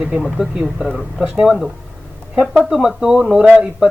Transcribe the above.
ಮತ್ತು ಕೀ ಉತ್ತರಗಳು. ಪ್ರಶ್ನೆ 1: 70 ಮತ್ತು 120.